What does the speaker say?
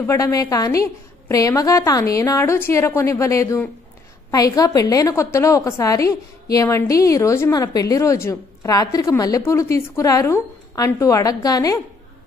ఇవ్వడమే కాని ప్రేమగా తానేనాడూ చీర కొనివ్వలేదు. పైగా పెళ్ళైన కొత్తలో ఒకసారి, ఏమండి ఈరోజు మన పెళ్లి రోజు, రాత్రికి మల్లెపూలు తీసుకురారు అంటూ అడగ్గానే.